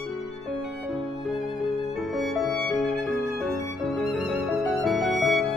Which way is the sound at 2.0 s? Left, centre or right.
Centre.